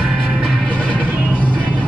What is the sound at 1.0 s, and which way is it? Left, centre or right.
Music, right.